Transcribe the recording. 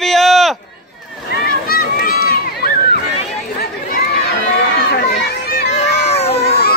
Olivia!